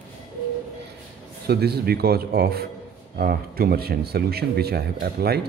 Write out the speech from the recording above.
So this is because of Tumorcin solution which I have applied.